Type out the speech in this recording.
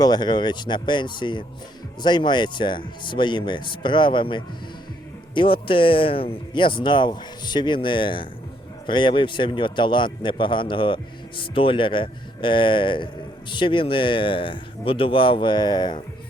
Микола Григорович на пенсії, займається своїми справами. І от я знав, що він проявився в нього талант непоганого столяра, що він будував.